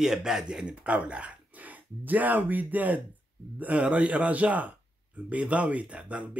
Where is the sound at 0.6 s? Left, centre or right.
Right.